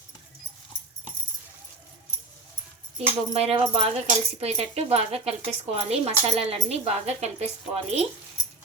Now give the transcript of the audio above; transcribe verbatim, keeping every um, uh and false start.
ఈ బొంబాయి రవ్వ బాగా కలిసిపోయేటట్టు బాగా కలిపేసుకోవాలి. మసాలాలన్నీ బాగా కలిపేసుకోవాలి.